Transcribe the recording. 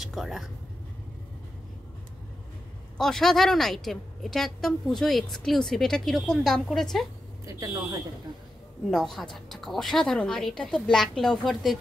করা অসাধারণ আইটেম, এটা একদম পুজো এক্সক্লুসিভ। এটা কিরকম দাম করেছে? এটা 9000 টাকা। 9000 টাকা, অসাধারণ। আর এটা তো ব্ল্যাক লাভারদের।